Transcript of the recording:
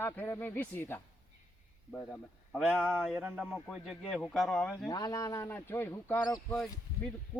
આ ફેરે મેં 20 વીઘા. બરાબર. હવે આ એરંડામાં કોઈ જગ્યાએ હુકારો આવે છે? ના ના ના ના, ચોય હુકારો કોઈ બિલકુલ.